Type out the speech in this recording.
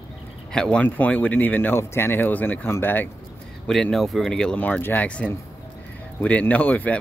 At one point, we didn't even know if Tannehill was going to come back. We didn't know if we were going to get Lamar Jackson. We didn't know if at